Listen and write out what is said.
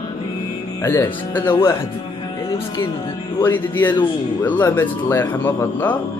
علاش؟ أنا واحد يعني مسكين الوالدة ديالو الله ماتت الله يرحمها في هاد النهار.